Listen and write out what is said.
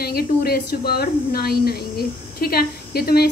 आएंगे 2 raise to power 9 आएंगे, ठीक है। ये तो मैं।